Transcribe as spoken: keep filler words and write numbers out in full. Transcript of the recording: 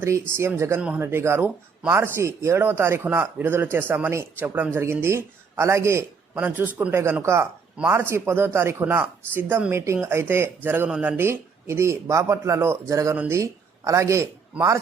CM Jaganmohan Reddy గారు మార్చి ఏడవ తారీఖున విడుదల చేస్తామని చెప్పడం జరిగింది. అలాగే మనం చూసుకుంటే గనుక మార్చి పదో తారీఖున సిద్ధం మీటింగ్ అయితే జరగనుందండి. ఇది బాపట్లలో జరగనుంది. అలాగే మార్చి.